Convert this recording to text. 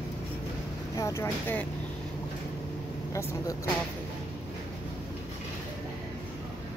Y'all drink that? That's some good coffee.